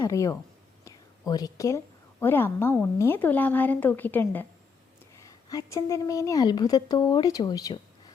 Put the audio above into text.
അറിയോ? ഒരിക്കൽ ഒരമ്മ ഉണ്ണിയെ തുലാഭാരം തൂക്കിയിട്ടുണ്ട്. അച്ഛൻ തിരുമേനി അത്ഭുതത്തോടെ ചോദിച്ചു.